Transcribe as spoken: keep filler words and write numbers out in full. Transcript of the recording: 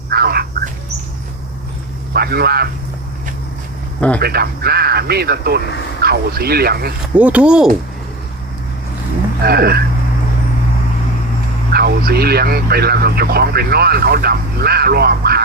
เอาฝันว่า อ่ะ ไปดำหน้ามีแตะต้นเข่าสีเหลือง โอ้โถ เออเข่าสีเหลืองไปแล้วก็เจ้าของไปนอน เขาดำหน้ารอบข